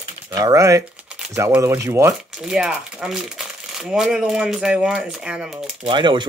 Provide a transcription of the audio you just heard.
All right. Is that one of the ones you want? Yeah. One of the ones I want is Animal. Well, I know which